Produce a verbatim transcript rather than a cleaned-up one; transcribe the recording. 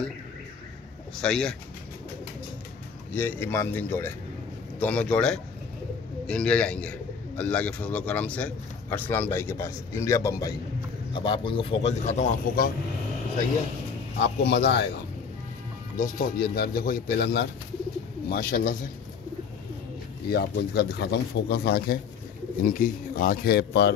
सही है। ये इमामदीन जोड़े, दोनों जोड़े इंडिया जाएंगे अल्लाह के फजल करम से अरसलान भाई के पास, इंडिया बम्बई। अब आपको इनको फोकस दिखाता हूँ आंखों का, सही है, आपको मज़ा आएगा दोस्तों। ये नर देखो, ये पहला नर माशाल्लाह से, ये आपको इनका दिखाता हूँ फोकस, आंखें इनकी, आंखें पर।